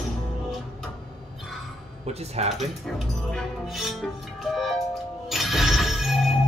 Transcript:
What just happened?